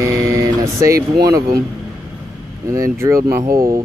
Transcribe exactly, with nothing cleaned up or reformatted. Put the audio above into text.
And I saved one of them and then drilled my hole.